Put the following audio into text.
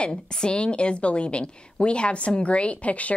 Seeing is believing. We have some great pictures.